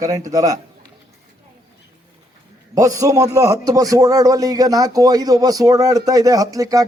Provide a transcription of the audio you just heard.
Current ದರ. Bus ಮೊದಲು 10 bus ಓಡಾಡುವಲ್ಲಿ ಈಗ 4-5 ಬಸ್ ಓಡಾಡ್ತಾ ಇದೆ, ಹತ್ಲಿಕ್ಕೆ.